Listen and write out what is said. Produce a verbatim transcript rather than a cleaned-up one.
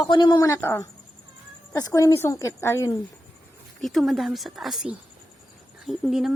Kunin mo muna to, oh. Tapos kunin mo yung sungkit. Ayun. Dito madami sa taas eh. Ay, hindi naman.